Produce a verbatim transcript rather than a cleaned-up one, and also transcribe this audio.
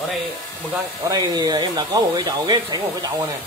Ở đây mình coi, ở đây thì em đã có một cái chậu ghép sẵn một cái chậu rồi nè.